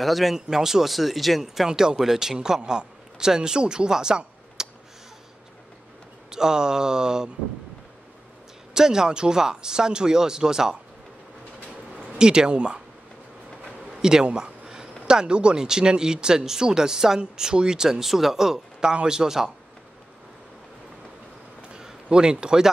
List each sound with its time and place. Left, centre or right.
0.0 s speech: centre
0.5 s speech: centre
1.7 s a man's voice: centre
4.6 s a sound: centre
6.3 s speech: centre
8.7 s speech: centre
12.2 s a man's voice: right
13.8 s a sound: centre
15.0 s speech: right
21.7 s a sound: centre